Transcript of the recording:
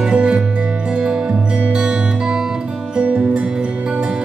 (no speech)